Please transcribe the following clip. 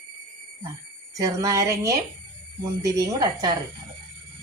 ചെറുനാരങ്ങയും മുന്തിരിയും കൂടെ അച്ചാറിട്ടത്.